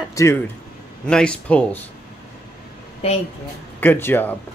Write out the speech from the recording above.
Dude, nice pulls. Thank you. Good job.